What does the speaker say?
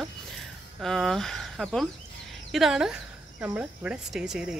അപ്പം ഇതാണ് നമ്മൾ ഇവിടെ സ്റ്റേ ചെയ്ത.